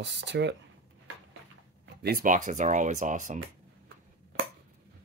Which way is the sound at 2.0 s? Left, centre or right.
Right.